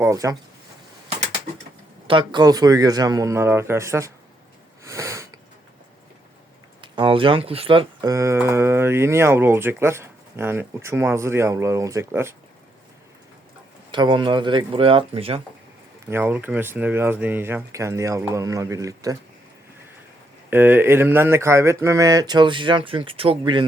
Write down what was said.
Alacağım. Takkalı soyu gireceğim bunlara arkadaşlar. Alacağım kuşlar yeni yavru olacaklar. Yani uçuma hazır yavrular olacaklar. Tabi onları direkt buraya atmayacağım. Yavru kümesinde biraz deneyeceğim. Kendi yavrularımla birlikte. Elimden de kaybetmemeye çalışacağım. Çünkü çok bilin.